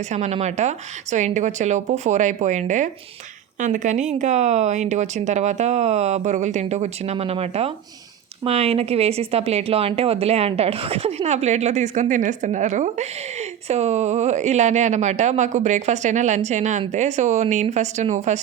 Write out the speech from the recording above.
చేసామన్నమాట. సో ఇంటికి వచ్చేలోపు 4 అయిపోయిండే. అందుకని ఇంకా ఇంటికి వచ్చిన తర్వాత బొరుగులు తింటూ కూర్చున్నాం అన్నమాట. మా ఆయనకి వేసిస్తా ప్లేట్లో అంటే వద్దులే అంటాడు, కానీ నా ప్లేట్లో తీసుకొని తినేస్తున్నారు. సో ఇలానే అనమాట మాకు బ్రేక్ఫాస్ట్ అయినా లంచ్ అయినా అంతే. సో నేను ఫస్ట్ నువ్వు ఫస్ట్.